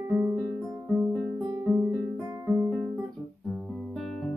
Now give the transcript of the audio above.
(no speech)